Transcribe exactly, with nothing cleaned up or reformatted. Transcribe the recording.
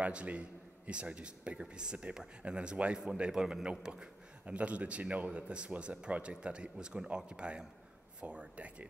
Gradually, he started using bigger pieces of paper, and then his wife one day bought him a notebook. And little did she know that this was a project that he was going to occupy him for decades.